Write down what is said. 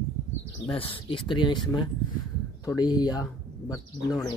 बस इस तरह इसमें थोड़ी ही या बर्तन धोने।